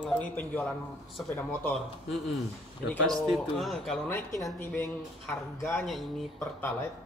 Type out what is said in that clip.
Mempengaruhi penjualan sepeda motor. Jadi kalau naik nanti beng harganya ini Pertalite.